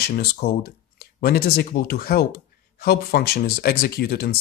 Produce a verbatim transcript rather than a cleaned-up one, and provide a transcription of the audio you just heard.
Is called. When it is equal to help, help function is executed.